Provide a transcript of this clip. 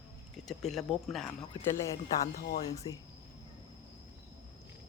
ก็จะเป็นระบบน้ำ เฮาก็จะแล่นตามท่อจั่งซี้